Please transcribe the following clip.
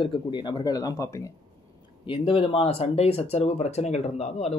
இருக்கக்கூடிய நபர்கள் எல்லாம் பார்ப்பீங்க. எந்த விதமான சண்டை சச்சரவு பிரச்சனைகள் இருந்தாலும் அதை